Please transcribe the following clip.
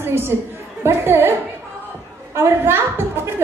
But our rap Tamil.